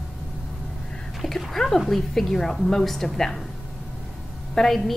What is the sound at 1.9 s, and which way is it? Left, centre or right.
A woman's voice, centre.